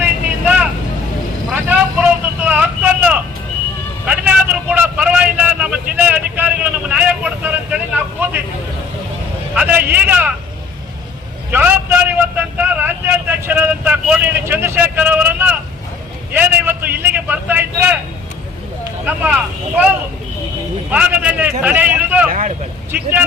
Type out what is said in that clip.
ರೀತಿಯಿಂದ ಪ್ರಜಾಪ್ರಭುತ್ವದ ಹಕ್ಕನ್ನು ಕಡಿಮೆ ಆದರೂ ಕೂಡ ಪರವಾಗಿಲ್ಲ, ನಮ್ಮ ಜಿಲ್ಲೆಯ ಅಧಿಕಾರಿಗಳು ನಮ್ಮ ನ್ಯಾಯ ಕೊಡ್ತಾರೆ ಅಂತೇಳಿ ನಾವು ಕೂತಿದ್ವಿ. ಆದ್ರೆ ಈಗ ಜವಾಬ್ದಾರಿ ಹೊತ್ತಂತ ರಾಜ್ಯಾಧ್ಯಕ್ಷರಾದಂತ ಕೋಡಿಹಳ್ಳಿ ಚಂದ್ರಶೇಖರ್ ಅವರನ್ನ ಏನು ಇವತ್ತು ಇಲ್ಲಿಗೆ ಬರ್ತಾ ಇದ್ರೆ ನಮ್ಮ ಟೋಲ್ ಭಾಗದಲ್ಲಿ ತಡೆ ಹಿಡಿದು ಚಿಕ್ಕ.